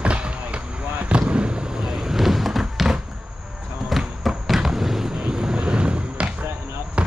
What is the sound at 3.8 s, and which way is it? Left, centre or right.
Vehicle, centre.